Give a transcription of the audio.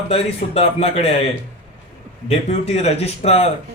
जबाबदारी सुद्धा आपणाकडे आहे. Deputy registrar.